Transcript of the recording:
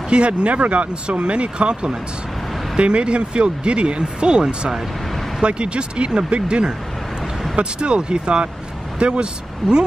He had never gotten so many compliments. They made him feel giddy and full inside, like he'd just eaten a big dinner. But still, he thought, there was room.